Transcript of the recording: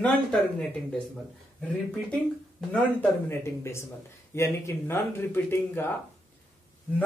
Non terminating decimal, repeating non terminating decimal, यानी कि non repeating का।